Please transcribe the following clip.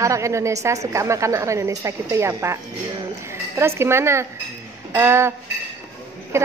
Orang Indonesia suka makanan orang Indonesia gitu ya, Pak. Terus gimana?